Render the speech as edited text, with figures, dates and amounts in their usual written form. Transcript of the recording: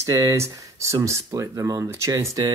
Some split them on the chainstay.